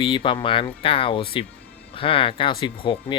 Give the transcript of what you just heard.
ประมาณ 95 96 เนี่ย